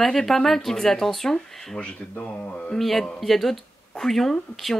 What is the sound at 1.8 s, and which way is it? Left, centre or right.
Speech, left.